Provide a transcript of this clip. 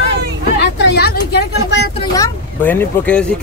A estrellar, ¿y quiere que lo vaya a estrellar? Bueno, ¿y por qué decís